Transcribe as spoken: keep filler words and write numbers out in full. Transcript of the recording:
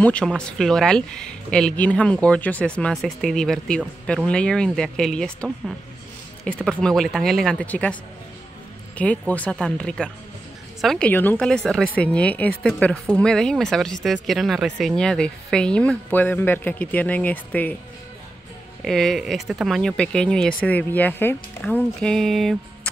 Mucho más floral. El Gingham Gorgeous es más este, divertido. Pero un layering de aquel y esto. Este perfume huele tan elegante, chicas. Qué cosa tan rica. Saben que yo nunca les reseñé este perfume. Déjenme saber si ustedes quieren la reseña de Fame. Pueden ver que aquí tienen este, eh, este tamaño pequeño y ese de viaje. Aunque